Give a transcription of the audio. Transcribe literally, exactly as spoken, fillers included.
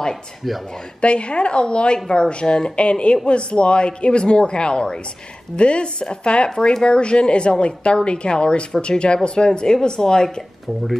Light. Yeah, light. They had a light version, and it was like, it was more calories. This fat-free version is only thirty calories for two tablespoons. It was like forty.